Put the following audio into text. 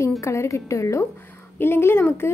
Pink colour കിട്ടുള്ളൂ. ഇല്ലെങ്കിൽ നമുക്ക്